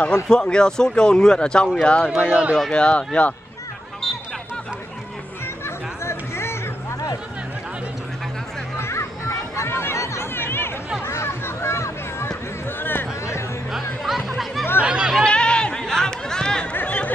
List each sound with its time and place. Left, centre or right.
0.0 s speech: centre
2.1 s speech: centre
2.7 s speech: centre
6.0 s music: left
8.7 s children playing: left
11.1 s a sound: left
13.7 s music: centre
14.8 s chatter: centre
15.2 s chatter: centre
16.7 s chatter: left